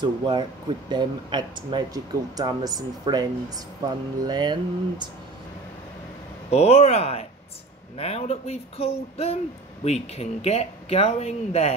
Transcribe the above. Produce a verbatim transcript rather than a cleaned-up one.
To work with them at Magical Thomas and Friends Funland. Alright, now that we've called them, we can get going there.